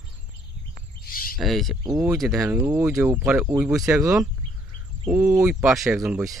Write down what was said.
এই যে ওই যে দেখেন, ওই যে উপরে ওই বইছে একজন, ওই পাশে একজন বইছে।